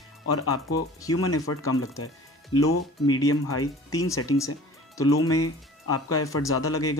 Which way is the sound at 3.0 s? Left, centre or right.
Centre.